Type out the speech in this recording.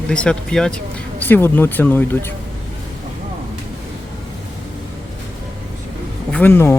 55. Всі в одну ціну йдуть. Вино.